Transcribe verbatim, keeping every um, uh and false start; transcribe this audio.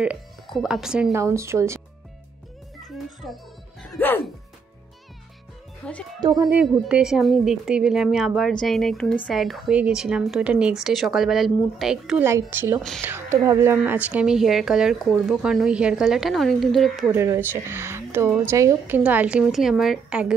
খুব ups and downs চলছে। তো ওখান থেকে ঘুরতে এসে আমি দেখতেই পেলে আমি আবার যাই না একটুখানি স্যাড হয়ে গেছিলাম। তো এটা নেক্সট ডে সকালবেলার মুডটা একটু লাইট ছিল, তো ভাবলাম আজকে আমি হেয়ার কালার করবো, কারণ ওই হেয়ার কালারটা না অনেকদিন ধরে পড়ে রয়েছে। তো যাই হোক, কিন্তু আলটিমেটলি আমার এক।